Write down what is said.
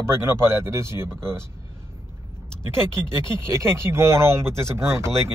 Breaking up probably after this year because you can't keep it can't keep going on with this agreement with the Lakers.